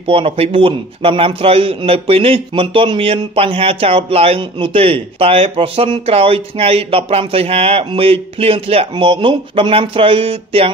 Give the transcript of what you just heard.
2024។ ដំណាំស្រូវនៅពេលនេះមិនទាន់មានបញ្ហាចោទឡើងនោះទេ តែប្រសិនក្រោយថ្ងៃ15សីហាមេឃភ្លៀងធ្លាក់មកនោះ ដំណាំស្រូវទាំង